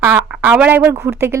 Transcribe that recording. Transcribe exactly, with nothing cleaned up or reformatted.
আবার একবার ঘুরতে গেলে।